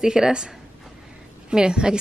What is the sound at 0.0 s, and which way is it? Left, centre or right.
Speech, right.